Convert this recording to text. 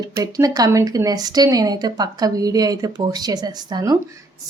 పెట్టిన కమెంట్కి next day నేనైతే పక్క వీడియో అయితే పోస్ట్ చేసేస్తాను.